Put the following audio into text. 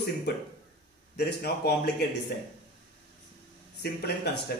Simple. There is no complicated design. Simple in construction.